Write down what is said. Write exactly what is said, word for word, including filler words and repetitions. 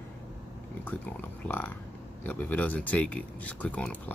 Let me click on apply. Yep, if it doesn't take it, just click on apply.